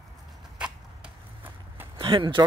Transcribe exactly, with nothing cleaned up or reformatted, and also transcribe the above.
Da hinten joggt.